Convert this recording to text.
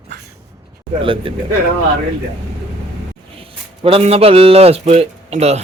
ഇവിടെ നിന്നപ്പോ നല്ല വിശപ്പ് ഉണ്ടോ?